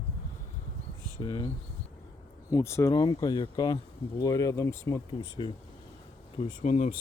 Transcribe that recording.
Все. Оце рамка, яка була рядом з матусею. Тобто вона.